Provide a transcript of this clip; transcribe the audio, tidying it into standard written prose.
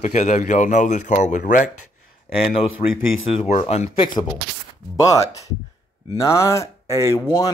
Because as y'all know, this car was wrecked and those three pieces were unfixable. But not a one